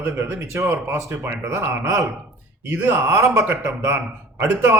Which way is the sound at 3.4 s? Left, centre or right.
Right.